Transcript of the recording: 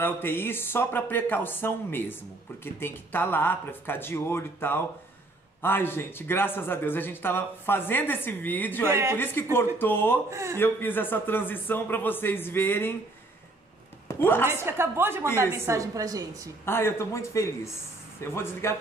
UTI só pra precaução mesmo, porque tem que estar lá pra ficar de olho e tal. Ai, gente, graças a Deus, a gente tava fazendo esse vídeo, aí por isso que cortou e eu fiz essa transição pra vocês verem. A médica acabou de mandar mensagem pra gente. Ai, eu tô muito feliz. Eu vou desligar.